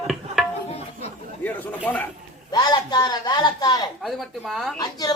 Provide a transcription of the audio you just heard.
நீ என்ன சொன்ன போன? வேலைக்காரன் வேலைக்காரன். அது மட்டுமா? 5.